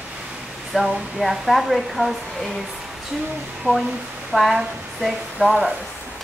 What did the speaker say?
So their fabric cost is $2.56.